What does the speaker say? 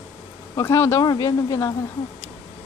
我看我等会儿别拿回来。